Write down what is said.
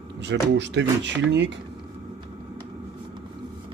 Żeby usztywnić silnik.